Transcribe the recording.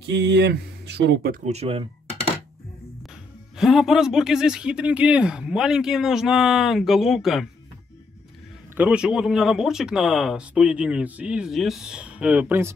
Такие шурупы откручиваем. А по разборке здесь хитренькие, маленькие нужна головка. Короче, вот у меня наборчик на 100 единиц. И здесь, в принципе,